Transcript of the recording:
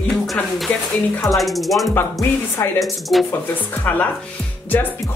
You can get any color you want, but we decided to go for this color just because.